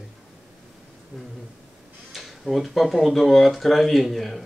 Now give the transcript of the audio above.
Вот по поводу откровения.